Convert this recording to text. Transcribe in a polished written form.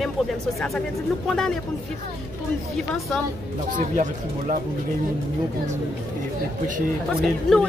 Menm pwoblèm sosyal, sa vle di nou kondane pou n viv ansanm. N ap sèvi avèk foutbòl la pou nou reyini moun yo, pou nou preche, Paske nou.